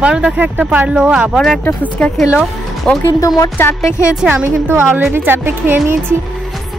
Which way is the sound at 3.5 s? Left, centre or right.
Left.